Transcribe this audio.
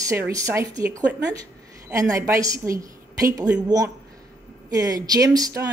Safety equipment, and they basically, people who want gemstones.